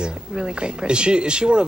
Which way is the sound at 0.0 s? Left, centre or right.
Right.